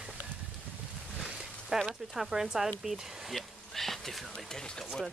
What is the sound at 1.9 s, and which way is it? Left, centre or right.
Speech, centre.